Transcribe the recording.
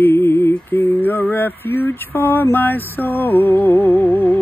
Seeking a refuge for my soul.